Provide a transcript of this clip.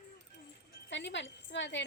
தண்ணி பால்.